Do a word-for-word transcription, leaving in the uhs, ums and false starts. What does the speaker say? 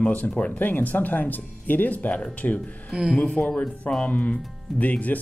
Most important thing. And sometimes it is better to move forward from the existing.